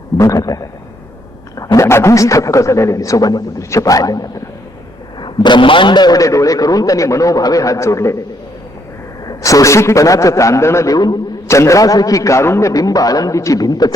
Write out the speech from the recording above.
बघ आता. आणि आधीच थक्क झालेले विसोबाने ते दृश्य पाहिले मात्र ब्रह्मांड एवढे डोळे करून त्यांनी मनोभावे हात जोडले. सोशिकपणाचं चांदणं लिहून चंद्रासारखी कारुण्य बिंब आळंदीची भिंत.